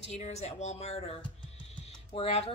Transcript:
Containers at Walmart or wherever.